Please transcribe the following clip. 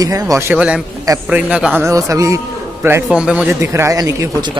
है washable apron का काम है, वो सभी प्लेटफॉर्म पे मुझे दिख रहा है, यानी कि हो चुका।